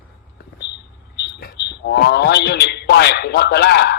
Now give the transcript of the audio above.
อ๋อ อยู่นี่ป้อยสุภัสรา